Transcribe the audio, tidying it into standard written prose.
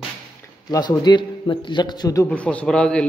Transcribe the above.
La soudure ما تليق تسودو بال force bras.